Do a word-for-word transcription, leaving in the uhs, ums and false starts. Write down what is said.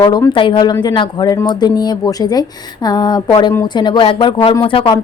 গরম, তাই ভাবলাম যে না, ঘরের মধ্যে নিয়ে বসে যাই, পরে মুছে নেবো। একবার ঘর মোছা কম।